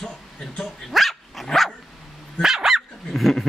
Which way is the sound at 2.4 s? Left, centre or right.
Centre.